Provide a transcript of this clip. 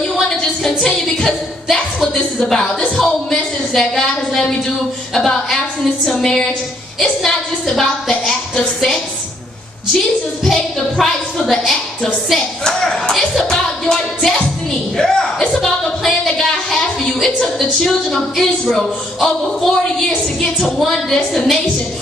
You want to just continue because that's what this is about. This whole message that God has let me do about abstinence to marriage, it's not just about the act of sex. Jesus paid the price for the act of sex. It's about your destiny. It's about the plan that God has for you. It took the children of Israel over 40 years to get to one destination.